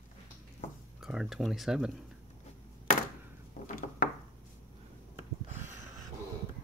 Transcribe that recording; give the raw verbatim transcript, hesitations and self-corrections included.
Card twenty-seven.